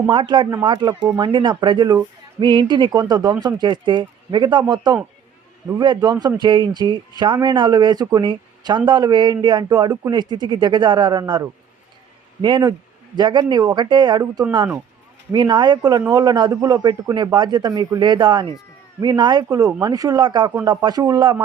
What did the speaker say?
మాట్లాడిన మాటలకు మండిన ప్రజలు మీ ఇంటిని కొంత ధ్వంసం చేస్తే మిగతా మొత్తం నువ్వే ధ్వంసం చేయించి షామియానాలు వేసుకుని చందాలు వేయండి అంటూ అడుక్కునే స్థితికి దిగజారారన్నారు. నేను జగన్ని ఒకటే అడుగుతున్నాను, మీ నాయకుల నోళ్లను అదుపులో పెట్టుకునే బాధ్యత మీకు లేదా అని. మీ నాయకులు మనుషుల్లా కాకుండా పశువుల్లా.